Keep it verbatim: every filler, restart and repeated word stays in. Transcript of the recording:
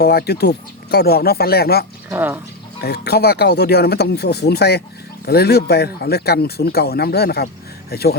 ราะว่าจุดธูปเก้าดอกเนาะฟันแรกเนาะ ค่ะ ไอ้เขาว่าเก้าตัวเดียวเนี่ยมันต้องเอาศูนย์ใส่ก็เลยลืมไปเอาเลยกันศูนย์เก้านำเด้อนะครับให้โชค